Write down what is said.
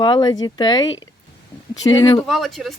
Дітей чи не годувала через.